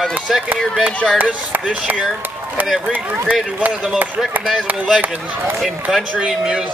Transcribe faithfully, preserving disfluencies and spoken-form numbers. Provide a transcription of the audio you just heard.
Are the second-year bench artists this year and have recreated one of the most recognizable legends in country music.